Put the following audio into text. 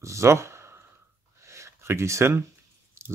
So, kriege ich's hin.